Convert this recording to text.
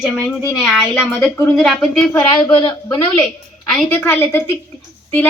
मेहनतीने आईला मदत करून जर आपण ते फराळ बनवले आणि ते खाल्ले तर तिला.